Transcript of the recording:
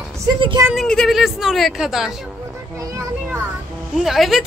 Şimdi kendin gidebilirsin oraya kadar. Burada kayalıyor. Evet.